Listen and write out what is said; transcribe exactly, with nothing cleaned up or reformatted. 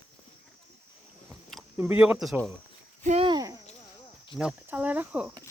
তুমি ভিডিও করতেছো? হ্যাঁ। নাও। চালায় রাখো।